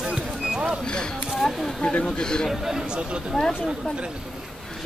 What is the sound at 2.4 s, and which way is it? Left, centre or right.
Speech, centre.